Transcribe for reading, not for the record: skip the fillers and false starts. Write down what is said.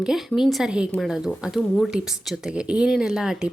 ನಿಮಗೆ ಮೀನು ಸಾರು ಹೇಗೆ ಮಾಡೋದು, ಅದು 3 ಟಿಪ್ಸ್ ಜೊತೆಗೆ ಏನೇನೆಲ್ಲ ಆ ಟಿಪ್ಸ್.